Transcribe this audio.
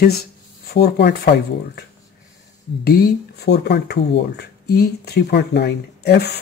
Is 4.5 volt, D 4.2 volt, E 3.9, F.